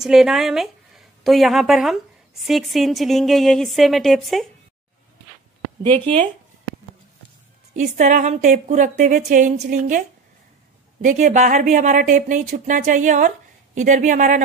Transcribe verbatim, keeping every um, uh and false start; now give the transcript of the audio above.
लेना है हमें, तो यहाँ पर हम सिक्स इंच लेंगे ये हिस्से में टेप से। देखिए इस तरह हम टेप को रखते हुए छह इंच लेंगे। देखिए बाहर भी हमारा टेप नहीं छूटना चाहिए और इधर भी हमारा।